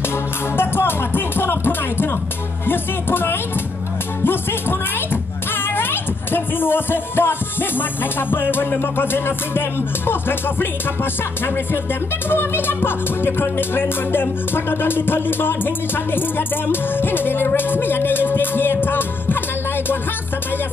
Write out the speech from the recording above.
The talk, thing turn up tonight, you know. You see tonight? You see tonight? Alright? Them feel know say that me mad like a bull when me magazine I see them. Bust like a flea, up a shot, I refuse them. Them blow me up with the chronic glen man them. Better than the Taliban, English and the India them. In the lyrics, me a the instigator. And I like one handsome, I.